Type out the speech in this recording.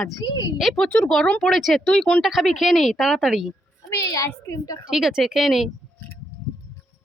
এই প্রচুর গরম পড়েছে, তুই কোনটা খাবি খেয়ে নে তাড়াতাড়ি। আমি এই আইসক্রিমটা। ঠিক আছে, খেয়ে নে।